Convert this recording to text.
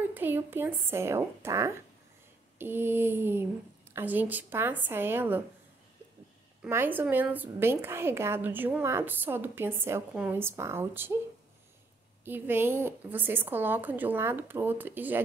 Cortei o pincel, tá? E a gente passa ela mais ou menos bem carregado de um lado só do pincel com o esmalte. E vem, vocês colocam de um lado pro outro e já